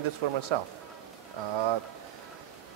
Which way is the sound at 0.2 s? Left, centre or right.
Right.